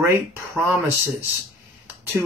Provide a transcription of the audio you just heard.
Great promises to